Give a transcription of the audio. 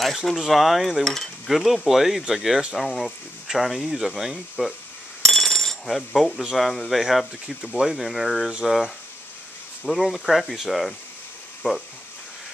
Nice little design. They were good little blades, I guess. I don't know if Chinese, I think, but that bolt design that they have to keep the blade in there is a little on the crappy side. But